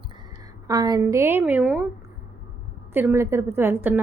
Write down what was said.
అండి మేము తిరుమల తిరుపతి వెళ్తున్నాం.